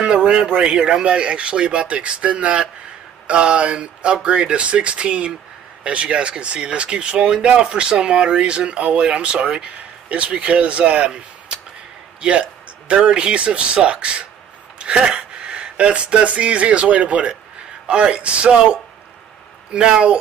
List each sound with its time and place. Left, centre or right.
0.0 s speech: centre
11.1 s a sound: right
12.2 s a man's voice: right